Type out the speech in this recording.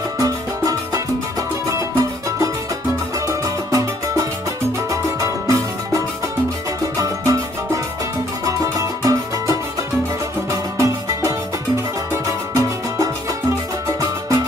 (no speech)